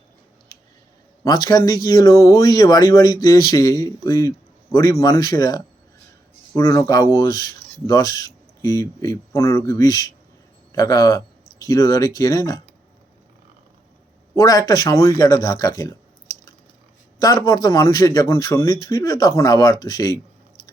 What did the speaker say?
মাঝখান দিয়ে কী হলো, ওই যে বাড়ি বাড়িতে এসে ওই গরিব মানুষেরা পুরনো কাগজ 10 কি এই 15 কি 20 টাকা কিলো দরে কেনে না, ওরা একটা সাময়িক একটা ধাক্কা খেলো। তারপর তো মানুষের যখন সন্নিধ ফিরবে তখন আবার তো সেই।